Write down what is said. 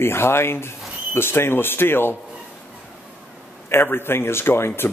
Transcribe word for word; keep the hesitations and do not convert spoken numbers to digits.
Behind the stainless steel, everything is going to